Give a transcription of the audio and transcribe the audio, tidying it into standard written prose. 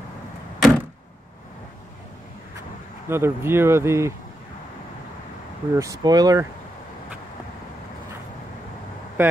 Another view of the rear spoiler.